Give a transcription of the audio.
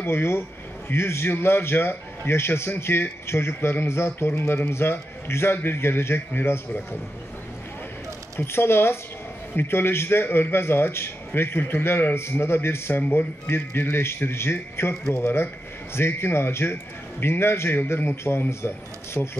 Boyu yüzyıllarca yaşasın ki çocuklarımıza, torunlarımıza güzel bir gelecek miras bırakalım. Kutsal ağaç, mitolojide ölmez ağaç ve kültürler arasında da bir sembol, bir birleştirici köprü olarak zeytin ağacı binlerce yıldır mutfağımızda, sofra.